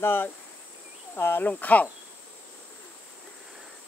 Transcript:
Looj Khauj.